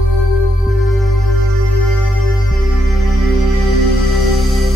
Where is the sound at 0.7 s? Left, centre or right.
Centre.